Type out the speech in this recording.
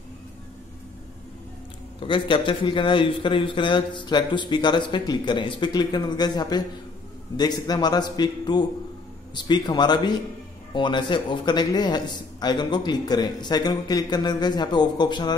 तो guys captcha fill करना है, यूज करें। यूज करने के बाद select to speak आ रहा है, इस पर क्लिक करें। इस पर क्लिक करने के बाद गाइस यहाँ पे देख सकते हैं हमारा speak to speak हमारा भी ऑन है। इसे ऑफ करने के लिए इस आइकन को क्लिक करें। इस आइकन को क्लिक करने के बाद यहाँ पे ऑफ का ऑप्शन आ रहा है।